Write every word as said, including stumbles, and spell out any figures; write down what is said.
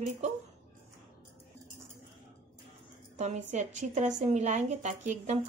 को। तो हम इसे अच्छी तरह से मिलाएंगे ताकि एकदम।